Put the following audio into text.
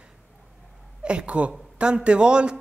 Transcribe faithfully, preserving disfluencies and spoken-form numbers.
Ecco, tante volte.